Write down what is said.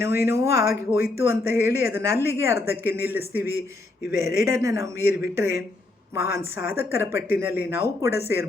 ಏನೋ ಆಗಿ ಹೋಯಿತು ಅಂತ ಹೇಳಿ ಅದನ್ನು ಅಲ್ಲಿಗೆ ಅರ್ಧಕ್ಕೆ ನಿಲ್ಲಿಸ್ತೀವಿ. ಇವೆರಡನ್ನು ನಾವು ಮೀರಿಬಿಟ್ರೆ ಮಹಾನ್ ಸಾಧಕರ ಪಟ್ಟಿನಲ್ಲಿ ನಾವು ಕೂಡ.